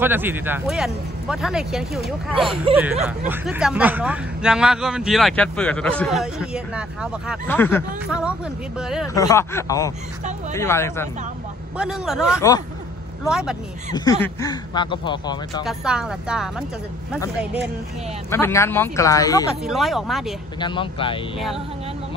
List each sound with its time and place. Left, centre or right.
0.0 s speech: centre
2.3 s speech: centre
3.1 s speech: centre
7.4 s speech: centre
8.1 s speech: centre
9.0 s speech: centre
11.8 s speech: centre
12.4 s speech: centre
13.2 s speech: centre
14.2 s speech: centre
15.6 s speech: centre
18.3 s speech: centre
19.6 s speech: centre
20.5 s speech: centre